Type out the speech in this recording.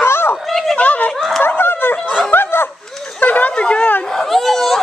Oh, I got the gun.